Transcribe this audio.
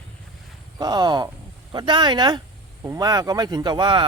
ก็ได้นะ ผมว่าก็ไม่ถึงกับว่า